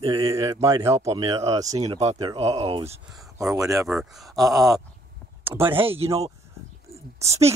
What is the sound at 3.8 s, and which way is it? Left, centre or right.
Speech, centre.